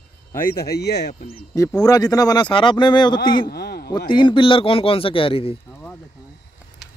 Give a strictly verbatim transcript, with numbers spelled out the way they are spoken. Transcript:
है तो है ही है अपने। ये पूरा जितना बना सारा अपने में है। वो तो तीन हाँ, वो तीन पिलर कौन कौन सा कह रही थी? हाँ, दिखाएं।